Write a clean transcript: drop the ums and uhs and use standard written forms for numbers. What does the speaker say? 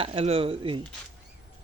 হলো এই।